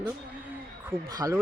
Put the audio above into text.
খুব ভালো।